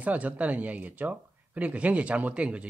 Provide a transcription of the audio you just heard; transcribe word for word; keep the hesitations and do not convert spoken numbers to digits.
세워졌다는 이야기겠죠. 그러니까 굉장히 잘못된 거죠.